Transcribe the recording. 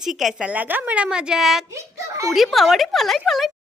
कैसा लगा मेरा मजाक? উড়ি বাবারে, পালাই পালাই।